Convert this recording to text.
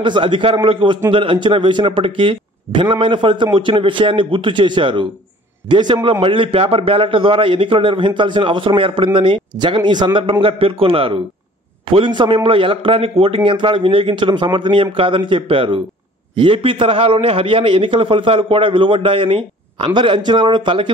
కాంగ్రెస్ అధికారంలోకి వస్తుందని అంచనా వేసినప్పటికీ భిన్నమైన ఫలితం వచ్చిన విషయాన్ని గుర్తు చేశారు. దేశంలో మళ్లీ పేపర్ బ్యాలెట్ల ద్వారా ఎన్నికలు నిర్వహించాల్సిన అవసరం ఏర్పడిందని జగన్ ఈ సందర్భంగా పేర్కొన్నారు. పోలింగ్ సమయంలో ఎలక్ట్రానిక్ ఓటింగ్ యంత్రాలు వినియోగించడం సమర్థనీయం కాదని చెప్పారు. ఏపీ తరహాలోనే హర్యానా ఎన్నికల ఫలితాలు కూడా వెలువడ్డాయని, అందరి అంచనాలను తలకి